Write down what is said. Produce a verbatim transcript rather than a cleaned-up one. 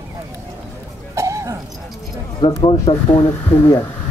Glückwunsch, das Fohlen ist prämiert.